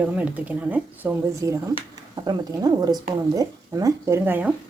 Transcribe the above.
எடுத்திருக்கேன் நான். சோம்பு, ஜீரகம், அப்புறம் பார்த்திங்கன்னா ஒரு ஸ்பூன் வந்து நம்ம பெருங்காயம்.